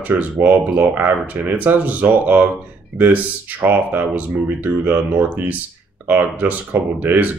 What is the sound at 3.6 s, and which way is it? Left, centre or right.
Speech, right.